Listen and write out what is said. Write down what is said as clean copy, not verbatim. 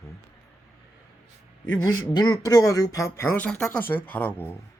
이 물 뿌려가지고 방을 싹 닦았어요. 발하고.